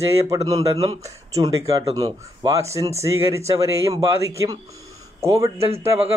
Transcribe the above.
ചെയ്യപ്പെടുന്നുണ്ടെന്നും ചൂണ്ടിക്കാട്ടുന്നു. വാക്സിൻ സ്വീകരിച്ചവരെയും ബാധിക്കും. Covid delta വക.